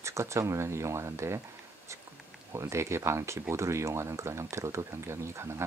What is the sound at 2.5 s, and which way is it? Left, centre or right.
Speech, right.